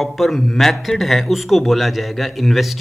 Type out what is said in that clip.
Proper method है उसको बोला जाएगा।